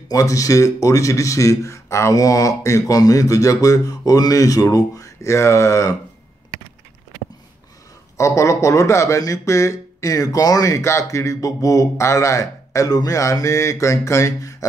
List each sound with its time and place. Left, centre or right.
0.1 s speech: left
8.2 s speech: left